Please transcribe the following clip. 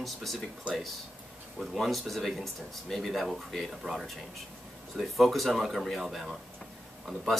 Specific place with one specific instance, maybe that will create a broader change. So they focus on Montgomery, Alabama, on the bus.